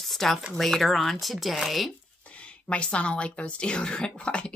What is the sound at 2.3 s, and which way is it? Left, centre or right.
Speech, left.